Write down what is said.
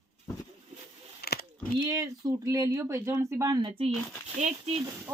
ये सूट ले लियो भाई, जो सी बांधना चाहिए। एक चीज।